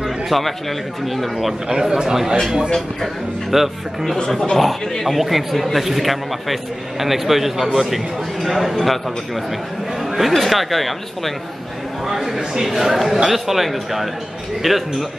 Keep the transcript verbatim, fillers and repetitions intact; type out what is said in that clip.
So I'm actually only continuing the vlog. Oh, my, the freaking, oh, I'm walking into the place with the camera on my face and the exposure is not working. No, it's not working with me. Where's this guy going? I'm just following. I'm just following this guy. He does not.